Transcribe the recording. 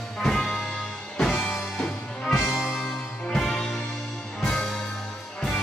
(no speech)